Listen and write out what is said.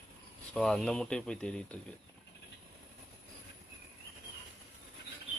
So அந்த முட்டையை போய் தேடிட்டு இருக்கு.